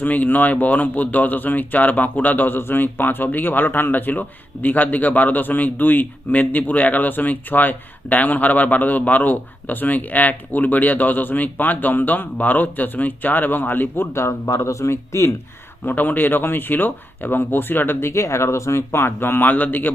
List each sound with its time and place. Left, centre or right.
0.0 s speech: left
15.8 s speech: left
18.1 s a man's voice: left